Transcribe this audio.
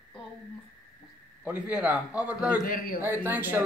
Oliveira. Oh, wat leuk. Oliverio, Hey, thanks.